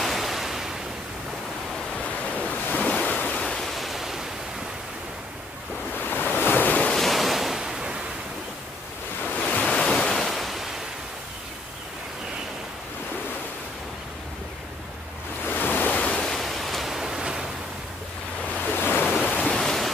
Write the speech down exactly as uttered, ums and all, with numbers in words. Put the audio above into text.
(no speech)